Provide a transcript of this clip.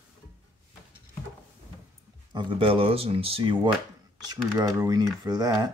of the bellows and see what screwdriver we need for that.